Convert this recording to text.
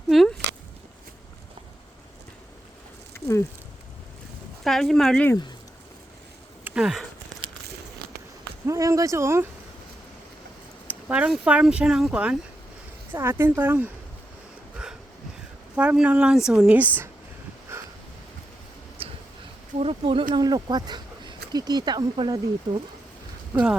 Hmm? Hmm. Kain si Marley. Ah. Ayan guys, oh. Parang farm siya ng kuan. Sa atin parang farm ng lansones. Puro puno ng loquat. Kikita mo pala dito. Grabe.